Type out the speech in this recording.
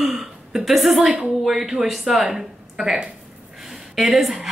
But this is like way too much sun. Okay. It is